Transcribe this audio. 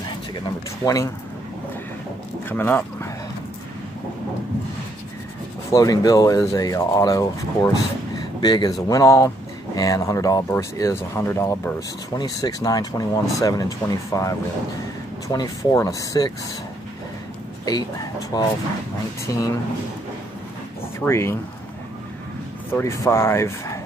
Ticket number 20 coming up. The floating bill is a auto, of course. Big is a win-all, and a $100 burst is a $100 burst. 26, 9, 21, 7, and 25. We have 24 and a 6, 8, 12, 19, 3, 35,